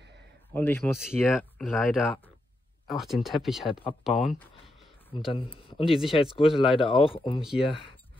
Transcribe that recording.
Und ich muss hier leider auch den Teppich halb abbauen. Und die Sicherheitsgurte leider auch, um hier